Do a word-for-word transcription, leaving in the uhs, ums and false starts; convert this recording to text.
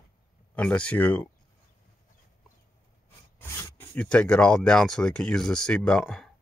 Unless you, you take it all down so they could use the seatbelt.